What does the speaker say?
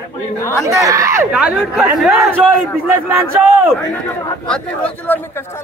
అంతే. Business man show. 10 రోజుల్లో మీ కష్టాలు.